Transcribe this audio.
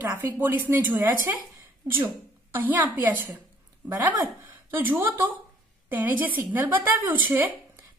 Traffic પોલીસને જોયા છે? જો, અહીં આપ્યા છે, બરાબર? તો જુઓ તો, તેણે જે સિગ્નલ બતાવ્યું છે.